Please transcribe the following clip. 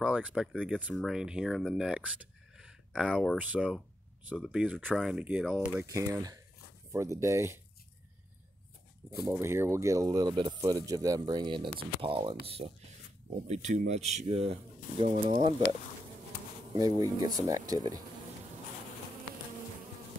Probably expected to get some rain here in the next hour or so. So the bees are trying to get all they can for the day. We'll come over here, we'll get a little bit of footage of them bringing in some pollen. So won't be too much going on, but maybe we can get some activity.